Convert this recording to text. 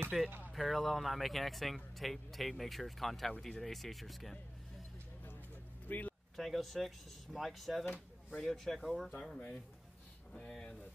Keep it parallel, not making anything. Tape, tape, make sure it's contact with either ACH or skin. Tango 6, this is Mike 7. Radio check over. Time remaining. And